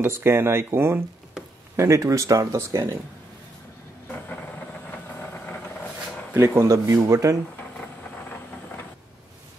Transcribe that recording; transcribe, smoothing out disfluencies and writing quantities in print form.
The scan icon and it will start the scanning. Click on the view button.